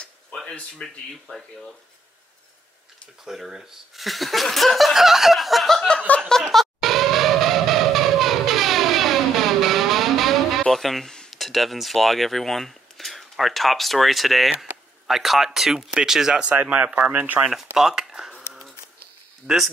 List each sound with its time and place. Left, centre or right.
0.8 s speech: centre
3.3 s speech: centre
6.5 s music: centre
14.6 s speech: centre
16.6 s speech: right
17.5 s speech: centre
19.5 s speech: centre